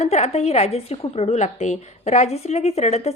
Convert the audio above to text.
नंतर आता ही राजश्री खूप रडू लागते. राजश्री लगेच रडतच.